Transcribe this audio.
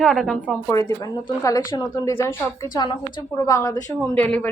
Order confirm করে দিবেন। নতুন কালেকশন, নতুন ডিজাইন সব কিছু আনা হচ্ছে, পুরো বাংলাদেশে হোম ডেলিভারি।